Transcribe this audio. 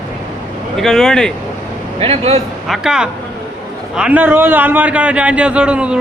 ఇక్కడ చూడండి. Madam close. అక్క, అన్న రోజు అల్మారి కాడ జాయిన్ చేస్తాడు, నువ్వు.